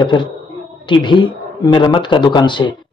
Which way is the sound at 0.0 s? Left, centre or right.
Left.